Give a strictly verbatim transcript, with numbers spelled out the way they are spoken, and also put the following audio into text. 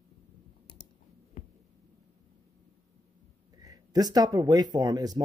This Doppler waveform is